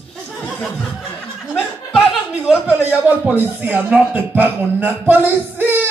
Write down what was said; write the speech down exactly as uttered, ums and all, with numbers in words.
¿Me pagas mi golpe o le llamo al policía? No te pago nada. ¡Policía!